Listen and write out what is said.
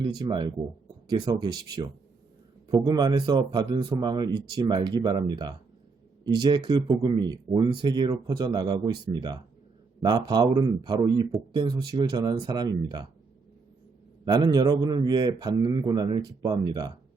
흔들리지 말고 굳게 서 계십시오. 복음 안에서 받은 소망을 잊지 말기 바랍니다. 이제 그 복음이 온 세계로 퍼져나가고 있습니다. 나 바울은 바로 이 복된 소식을 전하는 사람입니다. 나는 여러분을 위해 받는 고난을 기뻐합니다.